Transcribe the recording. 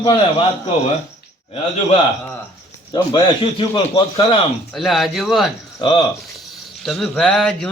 પણ વાત કહું હે આજુભા. હા. ચમ ભાઈ, શું થયું? પણ કોત ખરા આમ. એટલે આજીવન. હા. તમે ભાઈ.